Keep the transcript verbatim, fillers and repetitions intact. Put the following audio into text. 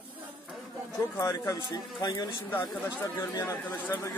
Çok harika bir şey. Kanyonu şimdi arkadaşlar görmeyen arkadaşlar da